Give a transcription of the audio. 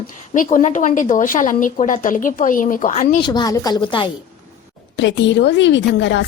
మీకున్నటువంటి దోషాలన్నీ కూడా తొలగిపోయి మీకు అన్ని శుభాలు కలుగుతాయి. ప్రతిరోజు ఈ విధంగా.